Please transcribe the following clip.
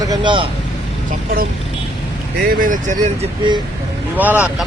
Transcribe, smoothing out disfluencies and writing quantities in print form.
రకంగా చంపడం ఏమైనా చర్య అని చెప్పి ఇవాళ.